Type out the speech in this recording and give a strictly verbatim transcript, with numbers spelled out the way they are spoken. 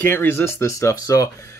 Can't resist this stuff. So.